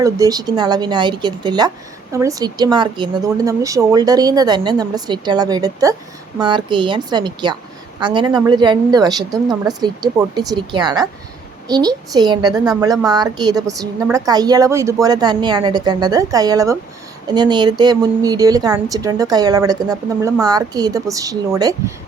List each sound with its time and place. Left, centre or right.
0.0 s a woman's voice: centre